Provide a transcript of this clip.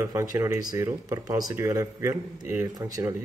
Function value is 0. For positive value of n, the function value